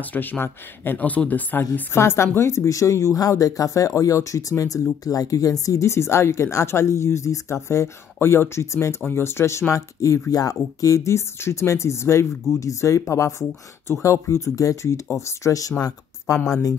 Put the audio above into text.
Stretch mark and also the saggy skin. First, I'm going to be showing you how the Caffe oil treatment look like. You can see this is how you can actually use this Caffe oil treatment on your stretch mark area. Okay, this treatment is very good, it's very powerful to help you to get rid of stretch mark permanently.